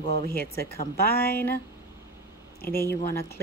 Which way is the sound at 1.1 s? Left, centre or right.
Centre.